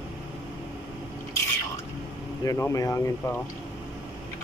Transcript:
Yun oh, may hangin pa oh.